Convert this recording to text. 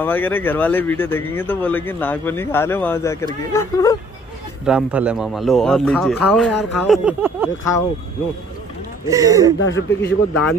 मामा कह रहे घर वाले वीडियो देखेंगे तो बोलेंगे नागफनी खा ले वहां जा करके। रामफल है मामा, लो और लीजिए। खाओ यार खाओ, ये खाओ लो। ये 10 रुपए किसी को दान।